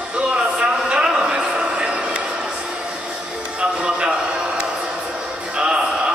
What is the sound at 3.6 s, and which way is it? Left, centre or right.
Music, right.